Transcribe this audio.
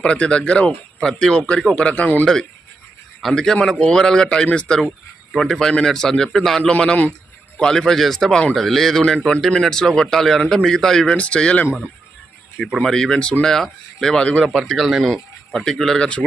ప్రతి దగ్గర ప్రతి ఒక్కరికి ఒక రకంగా ఉండదు. అందుకే మనకు ఓవరాల్గా టైం ఇస్తారు 25 మినిట్స్ అని చెప్పి, దాంట్లో మనం క్వాలిఫై చేస్తే బాగుంటుంది. లేదు, నేను 20 మినిట్స్లో కొట్టాలి అని అంటే మిగతా ఈవెంట్స్ చేయలేం మనం. ఇప్పుడు మరి ఈవెంట్స్ ఉన్నాయా లేవా, అది కూడా నేను పర్టిక్యులర్గా.